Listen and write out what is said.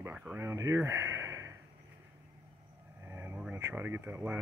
Back around here, and we're going to try to get that last.